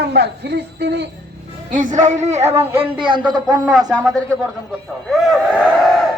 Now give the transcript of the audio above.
Number, ফিলিস্তিনি, Israeli এবং Indian যত পণ্য আছে আমাদেরকে বর্জন করতে হবে।